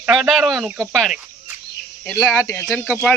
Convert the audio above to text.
અડાડવાનું કપારે. એટલે આ ટેચન કપાળ.